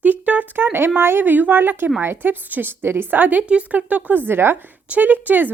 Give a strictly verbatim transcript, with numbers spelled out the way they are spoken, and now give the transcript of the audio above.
Dikdörtgen emaye ve yuvarlak emaye tepsi çeşitleri ise adet yüz kırk dokuz lira. Çelik cezve.